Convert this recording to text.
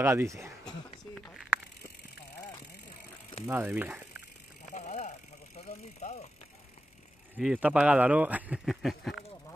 Dice. Madre mía. Está apagada, me costó 2000 pavos. Sí, está apagada, ¿no?